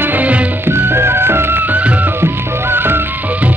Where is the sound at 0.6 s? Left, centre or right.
Right.